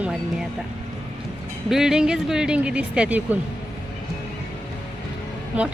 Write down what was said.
तुम्हाला मी आता. बिल्डिंगीच बिल्डिंगी दिसतात इकून. मोठ्या.